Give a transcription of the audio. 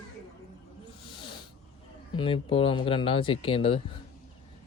ഇനിയിപ്പോൾ നമുക്ക് രണ്ടാമത് ചെക്ക് ചെയ്യേണ്ടത്.